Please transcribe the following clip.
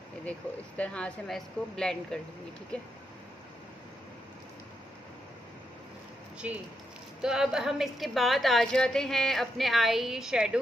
ये देखो इस तरह से मैं इसको ब्लेंड कर दूँगी, ठीक है जी। तो अब हम इसके बाद आ जाते हैं अपने आई शेडो।